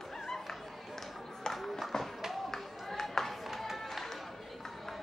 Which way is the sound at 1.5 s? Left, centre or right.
Centre.